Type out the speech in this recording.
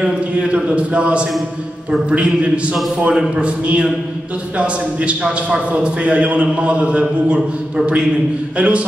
Herën tjetër do të flasim për prindin, sot folëm për fëmijën, do të flasim diçka çfarë thotë feja jonë e madhe dhe e bukur për prindin. E lus.